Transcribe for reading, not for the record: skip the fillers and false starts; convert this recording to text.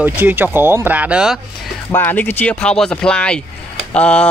ជាងចុះក្រោម brother។ បាទនេះគឺជា power supply។